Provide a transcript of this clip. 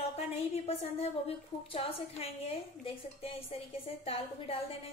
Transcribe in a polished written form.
लौका नहीं भी पसंद है वो भी खूब चाव से खाएंगे। देख सकते हैं इस तरीके से दाल को भी डाल देना है।